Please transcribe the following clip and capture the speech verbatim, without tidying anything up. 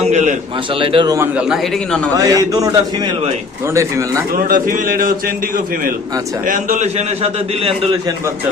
গেলের। মাশাআল্লাহ, এটা রোমান গাল না? এটা কি নর না মাদি? ভাই, এই দোনোটা ফিমেল ভাই। দুটোই ফিমেল না? দোনোটা ফিমেল, এটা হচ্ছে ইন্ডিগো ফিমেল। আচ্ছা। অ্যান্ডোলেশনের সাথে দিলে অ্যান্ডোলেশন বাচ্চা।